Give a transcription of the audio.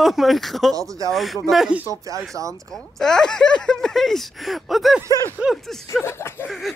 Oh mijn god. Valt het jou ook op dat er een stopje uit zijn hand komt? Mees, wat heb jij een grote zak.